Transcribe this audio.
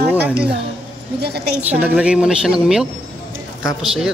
Tatlo. Bigyan kita isa. So naglagay muna siya ng milk. Tapos ayan.